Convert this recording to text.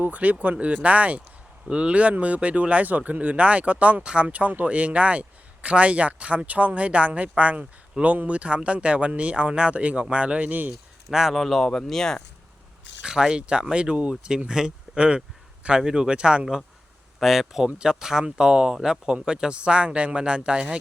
คลิปคนอื่นได้ เลื่อนมือไปดูไลฟ์สดคนอื่นได้ ก็ต้องทำช่องตัวเองได้ ใครอยากทำช่องให้ดังให้ปัง ลงมือทำตั้งแต่วันนี้เอาหน้าตัวเองออกมาเลยนี่ หน้าหล่อๆแบบเนี้ย ใครจะไม่ดูจริงไหมเออ ใครไม่ดูก็ช่างเนาะ แต่ผมจะทำต่อและผมก็จะสร้างแรงบันดาลใจให้